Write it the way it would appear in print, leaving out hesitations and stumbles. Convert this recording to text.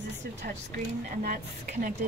Resistive touchscreen, and that's connected.